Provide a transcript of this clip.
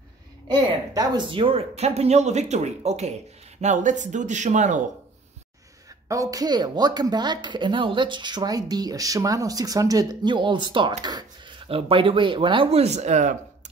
And that was your Campagnolo victory. Okay, now let's do the Shimano. Okay, welcome back. And now let's try the Shimano 600 new old stock. By the way, when I was